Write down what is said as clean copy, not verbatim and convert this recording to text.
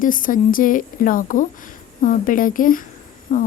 ಇದು ಸಂಜೆ ಲಾಗು. ಬೆಳಗ್ಗೆ.